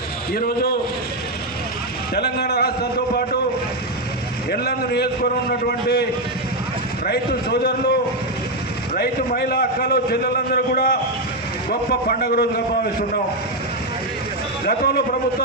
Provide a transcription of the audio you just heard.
ఈరోజు తెలంగాణ రాష్ట్రంతో పాటు ఎల్లందు నియోజకవర్గం ఉన్నటువంటి రైతు సోదరులు, రైతు మహిళా అక్కలు, చెల్లెలందరూ కూడా గొప్ప పండుగ రోజుగా భావిస్తున్నాం. గతంలో ప్రభుత్వం.